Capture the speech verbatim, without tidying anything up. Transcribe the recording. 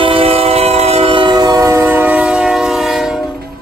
(no speech)